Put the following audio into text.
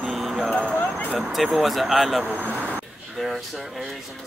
The table was at eye level. There are certain areas in this